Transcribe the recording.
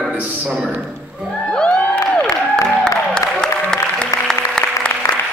This summer.